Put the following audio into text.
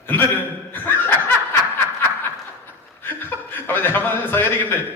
എന്തിന്? അപ്പൊ ഞാൻ പറഞ്ഞു, സഹകരിക്കണ്ടേ?